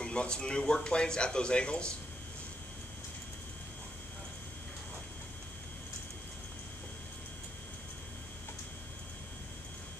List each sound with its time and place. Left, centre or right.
0.0 s speech: centre